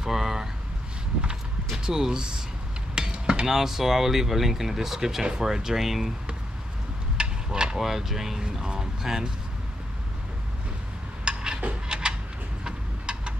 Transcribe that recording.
For the tools, and also I will leave a link in the description for a drain, for oil drain pan.